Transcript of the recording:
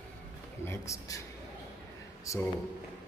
Next. So.